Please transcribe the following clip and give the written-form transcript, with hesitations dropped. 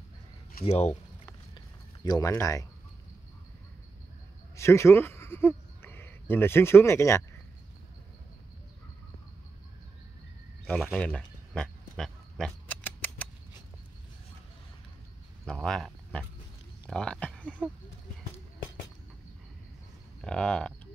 Vô mảnh này. Sướng sướng. Nhìn là sướng sướng này cả nhà. Rồi mặt nó nhìn nè, nè, nè, nè. Đó, nè. Đó. Đó.